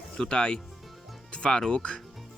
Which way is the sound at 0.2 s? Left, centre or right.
Centre.